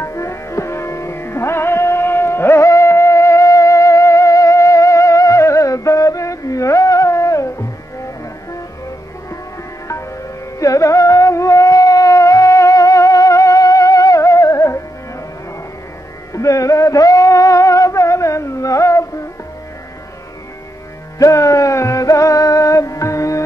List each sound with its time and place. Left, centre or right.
0.0 s music: left
10.6 s music: left
16.3 s a sound: left
21.2 s music: left